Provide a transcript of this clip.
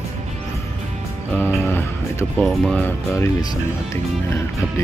Ito po mga karilis ang ating update.